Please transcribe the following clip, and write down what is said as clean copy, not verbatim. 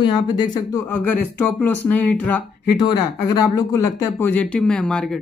यहाँ पे देख सकते हो अगर स्टॉप लॉस नहीं हिट हो रहा है, अगर आप लोग को लगता है पॉजिटिव में है मार्केट।